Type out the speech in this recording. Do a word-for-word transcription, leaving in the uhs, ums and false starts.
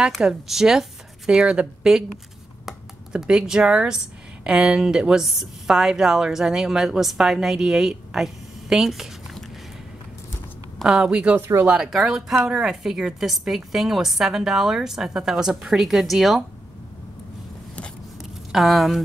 Pack of Jif. They are the big, the big jars, and it was five dollars. I think it was five ninety-eight, I think. Uh, we go through a lot of garlic powder. I figured this big thing was seven dollars. I thought that was a pretty good deal. Um,